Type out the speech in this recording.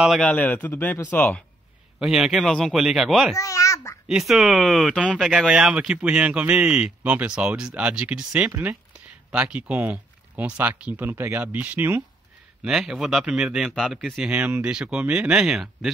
Fala, galera, tudo bem, pessoal? Ô, Rian, o que nós vamos colher aqui agora? Goiaba. Isso! Então vamos pegar goiaba aqui pro Rian comer. Bom, pessoal, a dica de sempre, né? Tá aqui com um saquinho pra não pegar bicho nenhum, né? Eu vou dar a primeira dentada porque esse Rian não deixa eu comer, né, Rian? Deixa.